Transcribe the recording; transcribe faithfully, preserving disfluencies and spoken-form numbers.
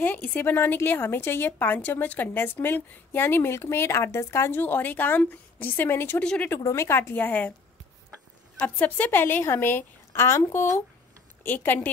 इसे बनाने के लिए हमें चाहिए पाँच चम्मच कंडेंस्ड मिल्क यानी मिल्क मेड, आठ दस काजू और एक आम जिसे मैंने छोटे छोटे टुकड़ों में काट लिया है। अब सबसे पहले हमें आम को एक कंटेनर।